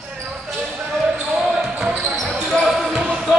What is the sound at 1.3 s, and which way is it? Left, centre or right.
Basketball bounce, centre.